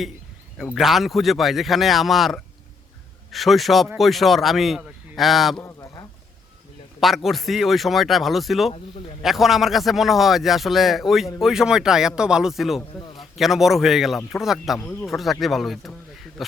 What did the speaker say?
ঘ্রাণ খুঁজে পাই, যেখানে আমার শৈশব কৈশোর আমি পার করছি, ওই সময়টা ভালো ছিল। এখন আমার কাছে মনে হয় যে আসলে ওই সময়টা এত ভালো ছিল, কেন বড় হয়ে গেলাম, ছোট থাকতাম, ছোট থাকলেই ভালো হইতো। তো।